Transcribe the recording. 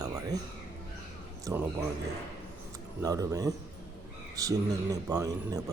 ပါတယ်3လုံးပေါင်းရင်နောက်တစ်ပင်8နဲ့2ပေါင်းရင်2ပါ။